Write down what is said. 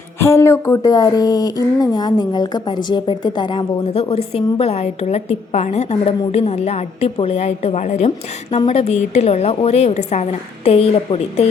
Hello കൂട്ടുകാരെ, ഇന്ന് ഞാൻ നിങ്ങൾക്ക് പരിചയപ്പെടുത്തി തരാൻ പോകുന്നത് ഒരു സിമ്പിളായിട്ടുള്ള ടിപ്പാണ്. നമ്മുടെ മുടി നല്ല അടിപൊളിയായിട്ട് വളരും. നമ്മുടെ വീട്ടിലുള്ള ഒരേ ഒരു സാധനം തേയിലപ്പൊടി.